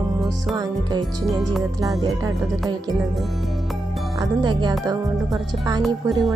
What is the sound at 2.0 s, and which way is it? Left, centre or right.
Music, centre.